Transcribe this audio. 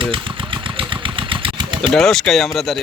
তো ঢেঁড়স খাই আমরা তারে।